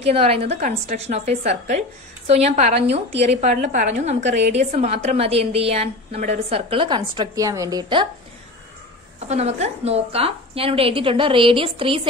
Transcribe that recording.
എന്ന് പറയുന്നത് construction of a circle. So ഞാൻ പറഞ്ഞു, തിയറി പാർട്ടിൽ പറഞ്ഞു, നമുക്ക് റേഡിയസ് മാത്രം മതി എന്ത് ചെയ്യാൻ, നമ്മുടെ ഒരു സർക്കിൾ കൺസ്ട്രക്ട് ചെയ്യാൻ വേണ്ടിയിട്ട്. അപ്പൊ നമുക്ക് നോക്കാം. ഞാനിവിടെ എഴുതിയിട്ടുണ്ട് റേഡിയസ് 3.